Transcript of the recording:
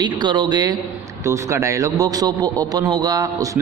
Click करोगे तो उसका dialogue box open होगा। उसमें।